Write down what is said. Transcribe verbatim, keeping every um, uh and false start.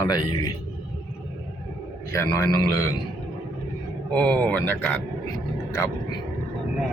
ได้อยู่ แค่น้อยน้องเลิง โอ้บรรยากาศ กับ